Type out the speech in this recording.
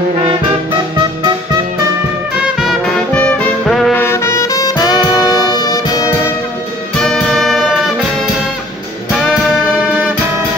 (no speech)